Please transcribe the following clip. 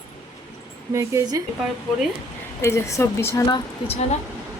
মেয়েকে এই যে পেপার পরে এই যে সব বিছানা টিছানা।